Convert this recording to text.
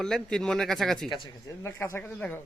বললেন 3 মনের কাছাকাছি। কাছাকাছি না, কাছাকাছি দেখো।